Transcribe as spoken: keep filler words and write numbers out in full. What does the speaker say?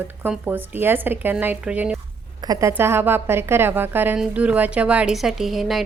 Compost यासारख्या nitrogen खताचा हा वापर करावा, कारण दुर्वाच्या वाढीसाठी हे नाय.